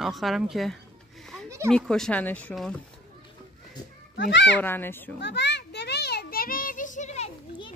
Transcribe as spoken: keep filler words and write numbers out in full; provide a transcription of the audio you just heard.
آخرم که میکشنشون، میخورنشون. Baba, deveye, deveye düşürme.